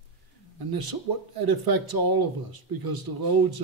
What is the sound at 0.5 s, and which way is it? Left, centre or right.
Speech, right.